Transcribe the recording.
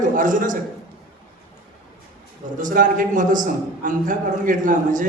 अर्जुनासाठी. बरं, दुसरा आणखी एक महत्त्वाचं सांगतो. अंगठा काढून घेतला म्हणजे.